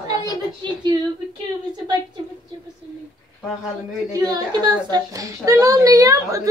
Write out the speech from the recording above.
Bakalım öyle dedi arkadaşım, inşallah Ben anlayamadım.